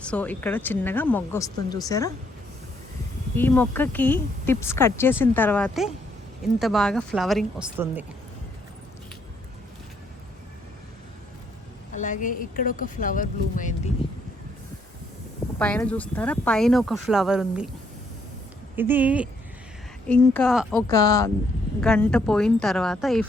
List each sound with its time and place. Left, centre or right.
0.0 s speech: centre
3.3 s speech: centre
11.9 s speech: left
15.5 s speech: centre
18.8 s speech: centre